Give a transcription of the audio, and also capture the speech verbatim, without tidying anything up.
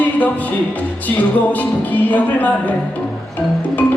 없이 지우고 싶은 기억을 말해.